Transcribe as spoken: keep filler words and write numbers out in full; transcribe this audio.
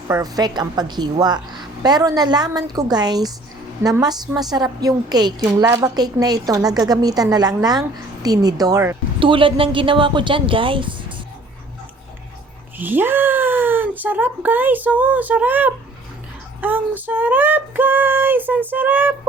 Perfect ang paghiwa. Pero nalaman ko guys na mas masarap yung cake, yung lava cake na ito, nagagamitan na lang ng tinidor. Tulad ng ginawa ko dyan guys. Yan! Sarap guys! Oh, sarap! Ang sarap guys! Ang sarap!